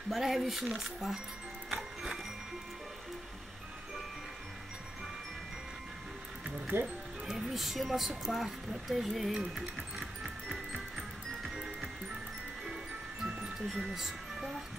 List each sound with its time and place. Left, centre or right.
0.1 s speech: centre
6.7 s speech: right
7.2 s a sound: centre
11.5 s music: centre
13.3 s music: right
13.8 s speech: centre